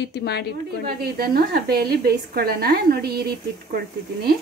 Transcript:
ರೀತಿ ಮಾಡಿ ಇಟ್ಕೊಂಡು ಇವಾಗ ಇದನ್ನು ಹಬೆಯಲ್ಲಿ ಬೇಯಿಸ್ಕೊಳ್ಳೋಣ. ನೋಡಿ, ಈ ರೀತಿ ಇಟ್ಕೊಳ್ತಿದ್ದೀನಿ.